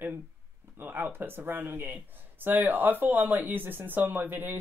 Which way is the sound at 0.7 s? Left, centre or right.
Right.